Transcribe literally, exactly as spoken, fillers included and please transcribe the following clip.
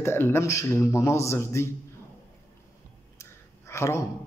يتألمش للمناظر دي؟ حرام.